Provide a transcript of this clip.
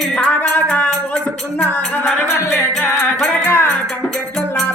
తాగాక పోసుకున్నా కొడక గంగెట్లల్లా.